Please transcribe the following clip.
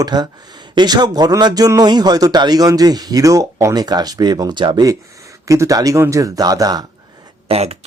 ওঠা, এইসব ঘটনার জন্যই হয়তো টালিগঞ্জে হিরো অনেক আসবে এবং যাবে, কিন্তু টালিগঞ্জের দাদা এক।